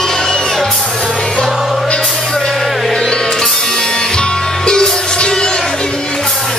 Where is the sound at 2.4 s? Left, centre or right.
Centre.